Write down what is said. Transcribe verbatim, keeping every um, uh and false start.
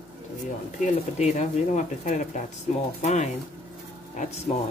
So we unpeel the potato. We don't have to cut it up that small fine. That's small.